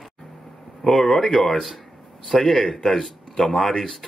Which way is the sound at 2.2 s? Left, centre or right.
Centre.